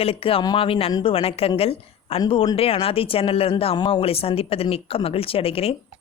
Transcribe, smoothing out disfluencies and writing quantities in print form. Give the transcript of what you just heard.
உங்களுக்கு அம்மாவின் அன்பு வணக்கங்கள். அன்பு ஒன்றே அனாதை சேனல்ல இருந்து அம்மா உங்களை சந்திப்பதில் மிக்க மகிழ்ச்சி அடைகிறேன்.